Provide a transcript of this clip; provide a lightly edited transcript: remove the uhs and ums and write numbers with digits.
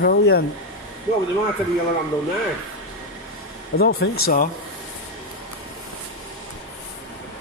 Brilliant. No, but they might have a yellow handle knife. I don't think so.